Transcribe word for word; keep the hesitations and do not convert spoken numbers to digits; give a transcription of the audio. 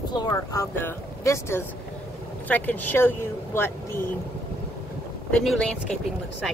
Floor of the vistas so I can show you what the the new landscaping looks like.